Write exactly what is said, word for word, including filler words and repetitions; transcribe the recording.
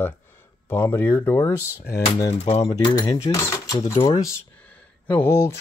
Bombardier doors and then Bombardier hinges for the doors. Got a whole